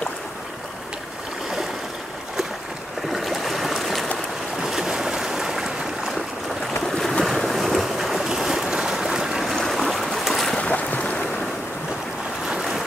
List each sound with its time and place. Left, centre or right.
3.1 s boat: centre
6.7 s boat: centre
8.9 s stream: centre
10.1 s boat: centre
10.6 s boat: left